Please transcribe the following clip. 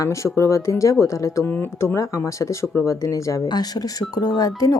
আমি শুক্রবার দিন যাব, তাহলে তোমরা আমার সাথে শুক্রবার দিনে যাবে। আসলে শুক্রবার দিন।